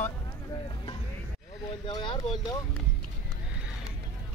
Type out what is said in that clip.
बोल दो यार, बोल दो।